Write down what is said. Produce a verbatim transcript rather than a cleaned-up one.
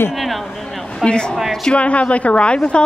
No, no, no, no, no. You just, do you wanna have like a ride with all